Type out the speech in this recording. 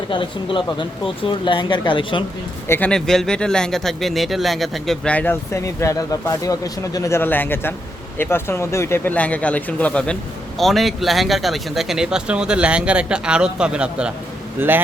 কালেকশনগুলো পাবেন, প্রচুর লেহেঙ্গার কালেকশন। এখানে ভেলভেটের লেহেঙ্গা থাকবে, নেটের লেহেঙ্গা থাকবে, bridal, semi bridal বা পার্টি অকেশনের জন্য যারা লেহেঙ্গা চান এই পাঁচটার মধ্যে ওই টাইপের লেহেঙ্গা কালেকশনগুলো পাবেন। অনেক লেহেঙ্গার কালেকশন দেখেন, এই পাঁচটার মধ্যে লেহেঙ্গার একটা আড়ত পাবেন আপনারা।